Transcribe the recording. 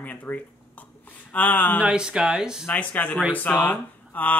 Man 3. Nice Guys. Nice Guys I never saw. Film.